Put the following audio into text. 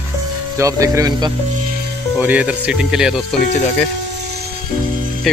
जो आप देख रहे हो इनका। और ये इधर सीटिंग के लिए है दोस्तों, नीचे जाके।